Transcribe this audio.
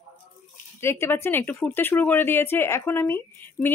দেখতে পাচ্ছেন একটু ফুটতে শুরু করে দিয়েছে। এখন আমি মিনিট